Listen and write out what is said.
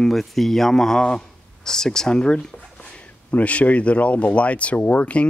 With the Yamaha 600. I'm going to show you that all the lights are working.